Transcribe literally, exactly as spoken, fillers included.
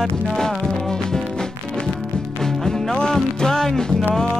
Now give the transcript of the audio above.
Now. I know I'm trying to know.